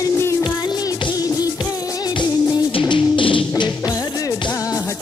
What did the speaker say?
वाले तेरी खैर नहीं। ये पर्दा।